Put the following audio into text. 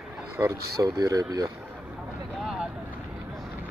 Kharj, Saudi Arabia.